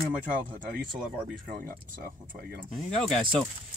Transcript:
In my childhood, I used to love Arby's growing up, so that's why I get them. There you go, guys. So